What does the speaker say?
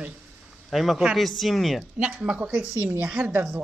ئەی مەکۆکەی سیم نییە؟ نا، مەکۆکەی سیم نییە، هەر دەست.